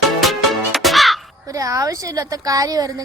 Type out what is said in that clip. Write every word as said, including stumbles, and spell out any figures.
ഒരു ആവശ്യമില്ലാത്ത കാര്യമായിരുന്നു.